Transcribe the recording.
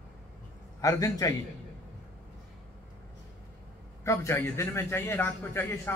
हर दिन चाहिए। कब चाहिए? दिन में चाहिए, रात को चाहिए, शाम।